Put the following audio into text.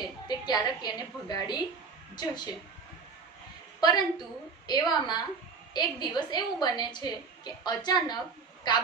તે ક્યારેક એને ભગાડી જશે. પરંતુ એવામાં એક દિવસ એવું બને છે કે અચાનક.